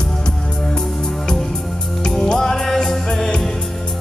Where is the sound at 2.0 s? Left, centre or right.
Left.